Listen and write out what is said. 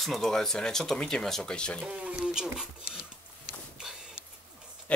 の動画ですよね。ちょっと見てみましょうか、一緒に。